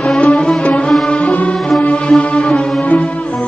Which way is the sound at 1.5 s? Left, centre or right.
Centre.